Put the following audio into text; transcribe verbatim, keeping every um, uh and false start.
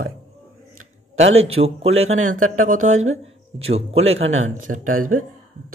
তাহলে যোগ করলে এখানে অ্যান্সারটা কত আসবে? যোগ করলে এখানে অ্যান্সারটা আসবে।